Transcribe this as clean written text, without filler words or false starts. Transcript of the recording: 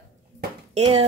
Ew.